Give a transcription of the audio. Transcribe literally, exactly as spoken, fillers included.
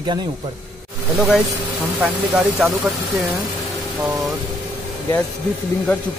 क्या नहीं ऊपर। हेलो गाइस, हम फाइनली गाड़ी चालू कर चुके हैं और गैस भी फिलिंग कर चुके।